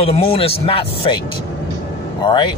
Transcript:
The moon is not fake. All right?